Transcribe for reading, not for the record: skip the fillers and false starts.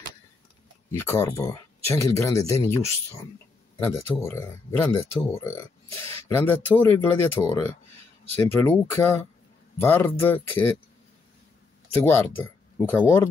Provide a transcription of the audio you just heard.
Il Corvo. C'è anche il grande Danny Huston, grande attore, grande attore, grande attore e gladiatore. Sempre Luca Ward che The Guard, Luca Ward.